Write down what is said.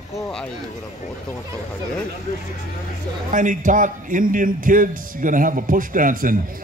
아이도 그렇고 오똑오똑하게. Tiny tot Indian kids, you're going to have a push dancing.